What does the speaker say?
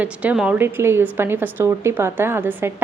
வச்சுட்டு moulded clay use பண்ணி first ஒட்டி பார்த்தேன். அது செட்.